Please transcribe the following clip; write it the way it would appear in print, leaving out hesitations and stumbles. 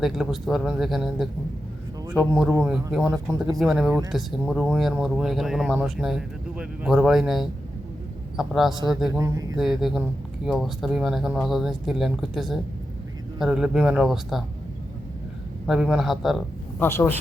দেখলে বুঝতে পারবেন যে এখানে দেখুন সব মরুভূমি। অনেকক্ষণ থেকে বিমান এভাবে উঠতেছে, মরুভূমি আর মরুভূমি, এখানে কোনো মানুষ নাই, ঘর বাড়ি নাই। আপনারা আস্তে আস্তে দেখুন যে দেখুন কি অবস্থা, বিমান এখন আস্তে আস্তে ল্যান্ড করতেছে। আর হলো বিমানের অবস্থা। আর বিমান হাতার পাশাপাশি।